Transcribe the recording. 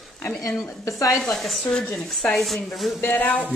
I mean, and besides like a surgeon excising the root bed out,